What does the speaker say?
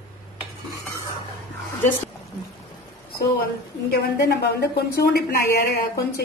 Just so இங்க வந்து நம்ம வந்து கொஞ்சோண்டு இப்போ நான் கொஞ்சம்.